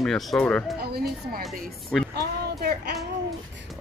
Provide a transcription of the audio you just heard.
Me a soda. Oh, we need some more of these. Oh, they're out.